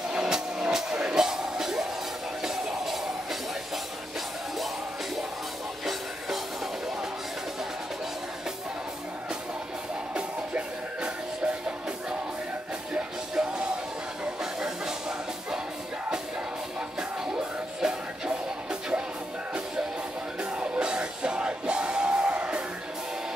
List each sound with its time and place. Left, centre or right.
0.1 s music: centre
10.1 s music: right
12.9 s music: centre
17.8 s music: centre
20.5 s music: right